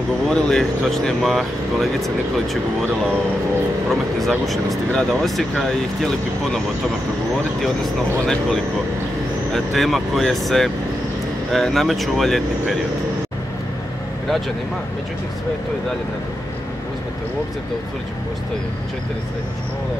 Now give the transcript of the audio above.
Govorili, točnije moja kolegica Nikolić je govorila o prometnoj zagušenosti grada Osijeka i htjeli bi ponovo o tome progovoriti, odnosno o nekoliko tema koje se nameću u ovaj ljetni period. Građanima, međutim sve je to i dalje nedovoljno. Uzmite u obzir da u Tvrđi postoje 4 srednje škole,